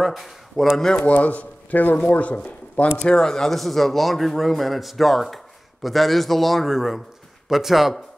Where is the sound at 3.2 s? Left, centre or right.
Centre.